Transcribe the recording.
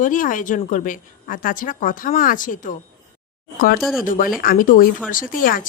আয়োজন করবে, আর তাছাড়া কথা মা আছে তো। কর্তা দাদু বলে, আমি তো ওই ভরসাতেই আছি।